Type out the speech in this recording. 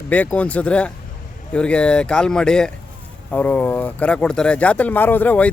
ಬೇಕು ಅನ್ಸಿದ್ರೆ ಇವ್ರಿಗೆ ಕಾಲ್ ಮಾಡಿ, ಅವರು ಕರ ಕೊಡ್ತಾರೆ. ಜಾತ್ರೆಲಿ ಮಾರೋದ್ರೆ ಹೋಯ್ತು.